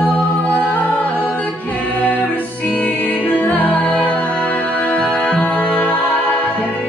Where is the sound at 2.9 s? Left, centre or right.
Left.